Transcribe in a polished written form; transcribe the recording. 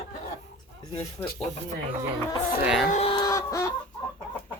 Знесли одне яйце.